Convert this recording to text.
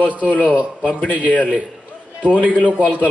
వస్తువులు పంపిణీ చేయాలి. తూనికలు కొలతలు.